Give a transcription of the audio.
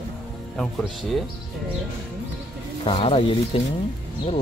É um crochê? É. Cara, e ele tem um.